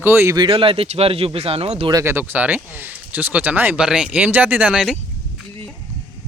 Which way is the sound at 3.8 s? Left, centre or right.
Centre.